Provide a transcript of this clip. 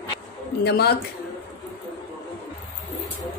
नमक।